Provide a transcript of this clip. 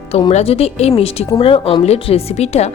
তোমরা যদি এই মিষ্টি কুমড়ার অমলেট রেসিপিটা